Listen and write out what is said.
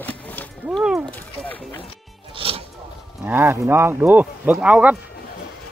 พี่น้องดู เบิ่งเอาครับ